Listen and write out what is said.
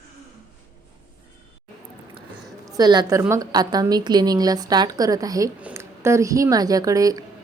चला तर मग आता मी क्लिनिंगला स्टार्ट करत आहे. तर ही माझ्याकडे.